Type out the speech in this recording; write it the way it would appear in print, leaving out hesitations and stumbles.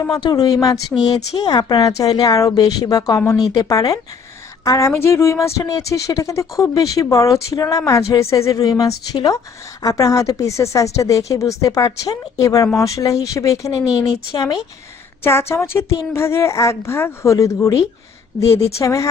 মতো রুই মাছ নিয়েছি, আপনারা চাইলে আরও বেশি বা কমও নিতে পারেন। আর আমি যে রুই মাছটা নিয়েছি সেটা কিন্তু খুব বেশি বড় ছিল না, মাঝারি সাইজের রুই মাছ ছিল। আপনারা হয়তো পিসের সাইজটা দেখে বুঝতে পারছেন। এবার মশলা হিসেবে এখানে নিয়ে নিচ্ছি আমি চা চামচের 3 ভাগের 1 ভাগ হলুদ গুঁড়ি, দিয়ে দিচ্ছি আমি।